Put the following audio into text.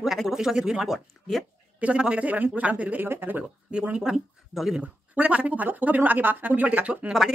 পুরো অ্যাপ্লাই করবো। Face wash দিয়ে ধুয়ে নেওয়ার পর দিয়ে ফেস ওয়াশ হয়ে গেছে। এবার আমি পুরো সারা মুখে এইভাবে অ্যাপ্লাই করবো। দিয়ে 15 মিনিট পর আমি জল দিয়ে ধুয়ে নেবো। পুরো দেখো, আশা করি খুব ভালো। কোথাও বেরোনোর আগে বা কোনো বিয়ে বাড়িতে যাচ্ছ বা বাড়িতে।